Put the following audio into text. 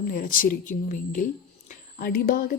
നിറച്ചിരിക്കുന്നുവെങ്കിൽ അടിഭാഗ.